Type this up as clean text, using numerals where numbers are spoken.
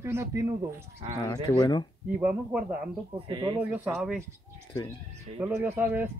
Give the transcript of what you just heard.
Una tiene dos. Ah, qué bueno. Y vamos guardando porque solo Dios sabe. Sí. Solo Dios sabe.